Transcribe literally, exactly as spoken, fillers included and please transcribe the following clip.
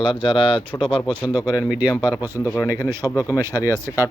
যারা ছোট পার পছন্দ করেন, মিডিয়াম পার পছন্দ করেন, এখানে সব রকমের শাড়ি আছে। কাট।